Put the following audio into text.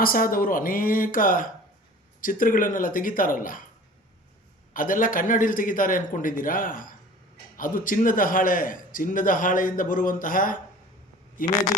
ನಾಸಾದವರು ಅನೇಕ ಚಿತ್ರಗಳನ್ನೆಲ್ಲ ತೆಗಿತಾರಲ್ಲ, ಅದೆಲ್ಲ ಕನ್ನಡಿಲಿ ತೆಗಿತಾರೆ ಅಂದ್ಕೊಂಡಿದ್ದೀರಾ? ಅದು ಚಿನ್ನದ ಹಾಳೆ, ಚಿನ್ನದ ಹಾಳೆಯಿಂದ ಬರುವಂತಹ ಇಮೇಜ್.